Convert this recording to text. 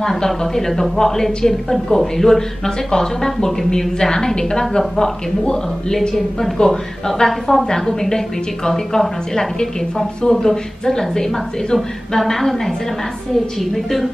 Hoàn toàn có thể là gập gọn lên trên cái phần cổ này luôn. Nó sẽ có cho các bác một cái miếng dán này để các bác gập gọn cái mũ ở lên trên phần cổ. Và cái form dáng của mình đây, quý chị có thể coi nó sẽ là cái thiết kế form suông thôi, rất là dễ mặc dễ dùng. Và mã hôm này sẽ là mã C94.